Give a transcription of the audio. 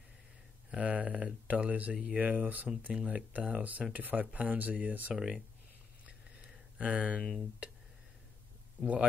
dollars a year or something like that, or £75 a year, sorry. And what I